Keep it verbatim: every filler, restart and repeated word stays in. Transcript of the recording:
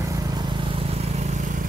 (no speech)